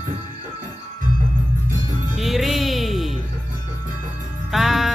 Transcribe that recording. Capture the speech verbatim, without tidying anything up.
Kiri. Kanan.